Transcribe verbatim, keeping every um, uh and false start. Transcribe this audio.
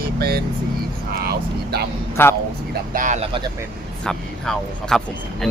เป็นสีขาวสีดำ ครับ เทาสีดำด้านแล้วก็จะเป็น ครับ สีเทาครับ ครับผม สี อัน